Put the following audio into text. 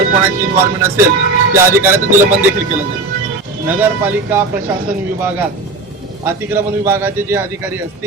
कोणाची इन्व्हॉल्वमेंट असेल त्या अधिकाऱ्याचं निलंबन देखील केलं जाईल. नगरपालिका प्रशासन विभागात अतिक्रमण विभागाचे जे अधिकारी असतील.